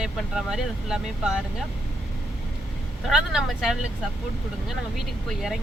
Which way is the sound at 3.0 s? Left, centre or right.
Centre.